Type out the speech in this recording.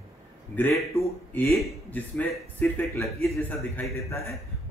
Grade 2A जिसमें सिर्फ एक लकीर जैसा दिखाई देता है।